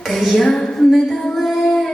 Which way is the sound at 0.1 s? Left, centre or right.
Centre.